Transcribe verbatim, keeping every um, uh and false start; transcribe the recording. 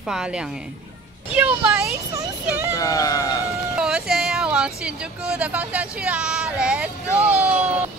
发亮哎！又买一双鞋。我们现在要往新宿的方向去啦，Let's go！